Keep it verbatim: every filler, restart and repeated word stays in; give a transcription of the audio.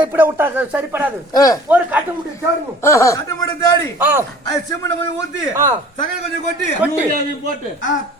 இப்படி விட்டா சரிப்படாது. ஆ. ஒரு கட்டு முடி தேடணும். கட்டு மட்டும் தேடி ஆ. அது சிமெண்ட் கொஞ்சம் ஊத்தி ஆ. சக்கரை கொஞ்சம் கொட்டி யூரியாவையும் போட்டு. ஆ,